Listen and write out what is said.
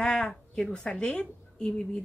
A Jerusalén y vivirá.